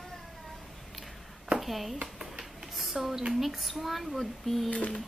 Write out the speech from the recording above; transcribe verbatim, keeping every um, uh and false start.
Okay, so the next one would be.